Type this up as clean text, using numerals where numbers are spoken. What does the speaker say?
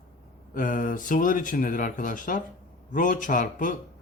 Sıvılar için nedir arkadaşlar? Rho çarpı.